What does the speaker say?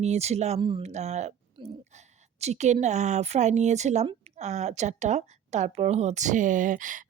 নিয়েছিলাম chicken fry নিয়েছিলাম ৪টা। তারপর হচ্ছে।